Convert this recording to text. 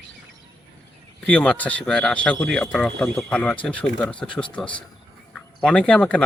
প্রিয় মাছ চাষি ভাইয়েরা, আশা করি আপনারা অত্যন্ত ভালো আছেন, সুন্দর আছেন, সুস্থ আছেন। অনেকে আমাকে